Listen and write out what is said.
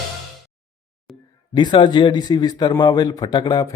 Deesa GIDC વિસ્તારમાં આવેલ ફટાકડા.